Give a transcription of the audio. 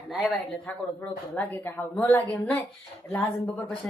અને આવ્યા એટલે થાકોડો થોડોક તો લાગે કે હાવ ન લાગે એમ નહીં. એટલે આજે બપોર પછી.